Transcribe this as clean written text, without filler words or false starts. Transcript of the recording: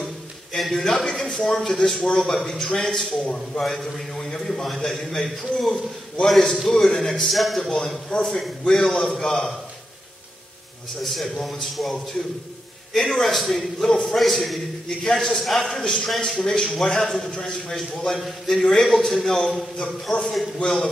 And do not be conformed to this world, but be transformed by the renewing of your mind, that you may prove what is good and acceptable and perfect will of God. As I said, Romans 12:2. Interesting little phrase here. You catch this after this transformation. What happens with the transformation? Well, then you're able to know the perfect will of